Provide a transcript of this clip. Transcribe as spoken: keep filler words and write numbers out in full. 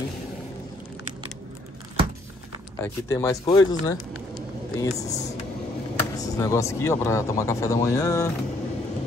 Aqui tem mais coisas, né? Tem esses, esses negócios aqui, ó, pra tomar café da manhã.